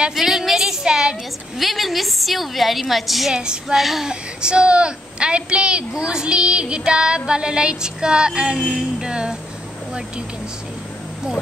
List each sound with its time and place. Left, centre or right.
0.1 s a sound: centre
0.8 s a sound: centre
1.6 s a woman's voice: centre
3.3 s a woman's voice: right
3.7 s speech: centre
4.1 s a woman's voice: right